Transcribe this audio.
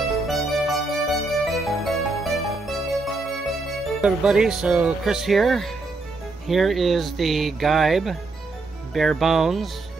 Everybody, so Chris here. Here is the Geib bare bones.